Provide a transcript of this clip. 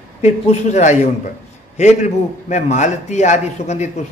फिर पुष्प चढ़ाइए उन पर। हे प्रभु, मैं मालती आदि सुगंधित पुष्प।